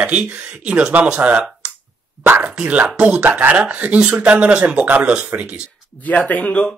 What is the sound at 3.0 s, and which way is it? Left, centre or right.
Speech, right.